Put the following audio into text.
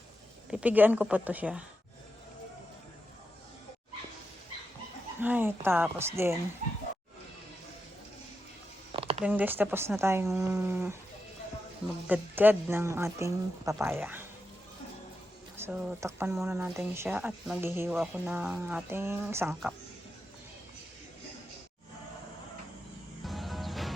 Pipigaan ko pa to siya. Ay, tapos din. Then guys, tapos na tayong maggadgad ng ating papaya. So, takpan muna natin siya at maghihiwa ako ng ating sangkap.